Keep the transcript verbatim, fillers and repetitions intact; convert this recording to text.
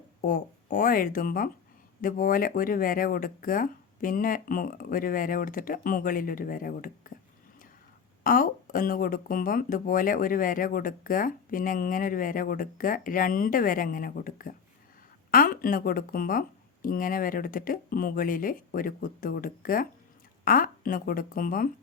O. O എഴുതുമ്പം ഇതുപോലെ ഒരു വര കൊടുക്കുക, പിന്നെ ഒരു വര കൊടുത്തിട്ട് മുകളിലൊരു വര കൊടുക്കുക. ഔ എന്ന് കൊടുക്കുമ്പം ഇതുപോലെ ഒരു വര കൊടുക്കുക, പിന്നെ ഇങ്ങനെ ഒരു വര കൊടുക്കുക, രണ്ട് വര ഇങ്ങനെ കൊടുക്കുക. അം എന്ന് കൊടുക്കുമ്പം ഇങ്ങനെ വര കൊടുത്തിട്ട് മുകളിൽ ഒരു കുത്ത് കൊടുക്കുക. അ എന്ന് കൊടുക്കുമ്പം.